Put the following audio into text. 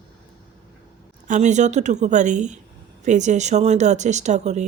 আমি যতটুকু পারি পেজে সময় দেওয়ার চেষ্টা করি।